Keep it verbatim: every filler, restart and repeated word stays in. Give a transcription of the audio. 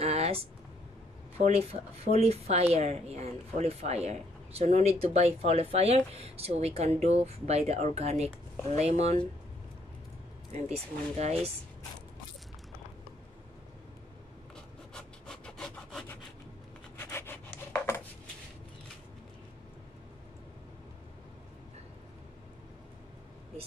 As folifier. Yan, folifier. So no need to buy folifier. So we can do by the organic lemon. And this one, guys. This